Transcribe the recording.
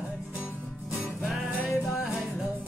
Bye bye love.